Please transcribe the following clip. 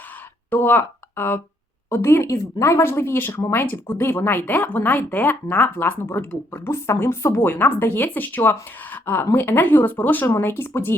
То один із найважливіших моментів, куди вона йде на власну боротьбу, боротьбу з самим собою. Нам здається, що ми енергію розпорошуємо на якісь події.